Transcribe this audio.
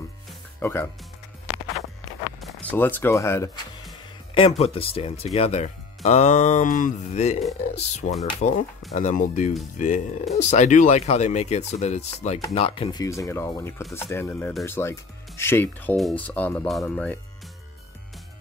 Okay. So let's go ahead and put the stand together. This, wonderful. And then we'll do this. I do like how they make it so that it's like not confusing at all when you put the stand in there. There's like shaped holes on the bottom right.